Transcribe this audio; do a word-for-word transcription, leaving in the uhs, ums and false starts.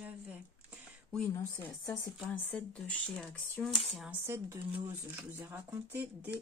J'avais. Oui, non, ça, c'est pas un set de chez Action, c'est un set de Noz. Je vous ai raconté des